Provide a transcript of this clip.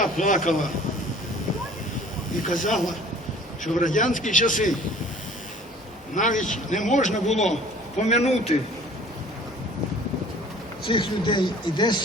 Плакала і казала, що в радянські часи навіть не можна було пом'янути цих людей і десь.